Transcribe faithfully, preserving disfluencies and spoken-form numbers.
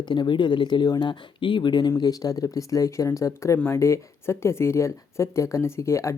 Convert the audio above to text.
ಇವತ್ತಿನ ವಿಡಿಯೋದಲ್ಲಿ ತಿಳಿಯೋಣ. ಈ ವಿಡಿಯೋ ನಿಮಗೆ ಇಷ್ಟ ಆದರೆ please like, share and subscribe ಮಾಡಿ. ಸತ್ಯ ಸೀರಿಯಲ್ ಸತ್ಯ ಕನಸಿಗೆ.